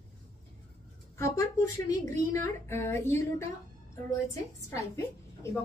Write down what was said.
আপার পোর্শনে green আর ইয়েলোটা রয়েছে স্ট্রাইপে এবং।